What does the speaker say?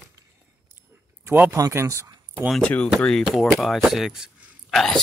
12 pumpkins. 1, 2, 3, 4, 5, 6.